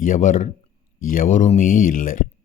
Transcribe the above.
எவர் எவருமே இல்லர்.